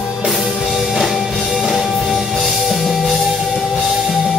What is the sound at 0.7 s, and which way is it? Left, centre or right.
Music, centre.